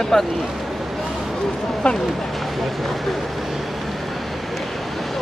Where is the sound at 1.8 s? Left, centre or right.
Left.